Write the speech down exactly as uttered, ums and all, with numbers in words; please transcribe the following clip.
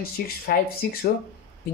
Six five six हो।